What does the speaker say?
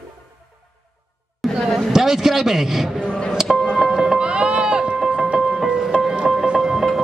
David Kreibich.